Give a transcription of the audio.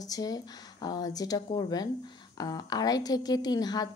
হচ্ছে যেটা করবেন, 2.5 থেকে 3 হাত।